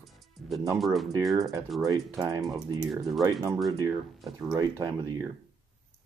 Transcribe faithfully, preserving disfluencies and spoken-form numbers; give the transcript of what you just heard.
The number of deer at the right time of the year. The right number of deer at the right time of the year.